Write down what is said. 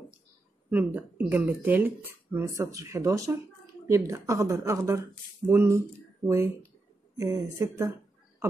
نبدأ الجنب الثالث من السطر 11، يبدأ أخضر أخضر بني و 6.